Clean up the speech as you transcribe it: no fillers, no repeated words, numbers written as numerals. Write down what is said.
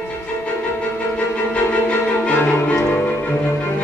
(no speech)